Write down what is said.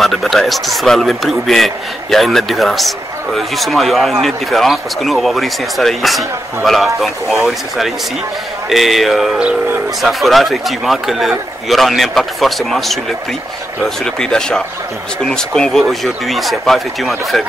De bétail, est-ce que ce sera le même prix ou bien il y a une nette différence? Justement, il y aura une nette différence parce que nous, on va venir s'installer ici. Voilà, donc on va venir s'installer ici et ça fera effectivement qu'il y aura un impact forcément sur le prix d'achat. Parce que nous, ce qu'on veut aujourd'hui, c'est pas effectivement de faire.